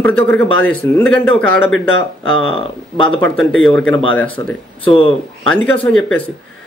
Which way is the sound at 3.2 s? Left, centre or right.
Centre.